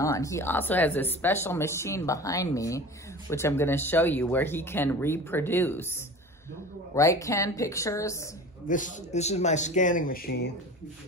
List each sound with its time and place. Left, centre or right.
0.0 s speech: centre
7.0 s speech: centre
8.6 s a man's voice: left